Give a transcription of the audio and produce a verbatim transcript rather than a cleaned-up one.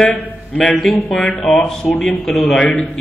Melting point of sodium chloride.